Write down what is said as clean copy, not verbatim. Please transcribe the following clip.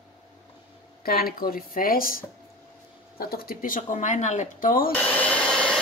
Κάνει κορυφές. Θα το χτυπήσω ακόμα ένα λεπτό.